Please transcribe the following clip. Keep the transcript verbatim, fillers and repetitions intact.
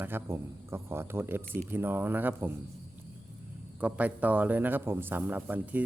นะครับผมก็ขอโทษ FC พี่น้องนะครับผม ก็ไปต่อเลยนะครับผมสำหรับวันที่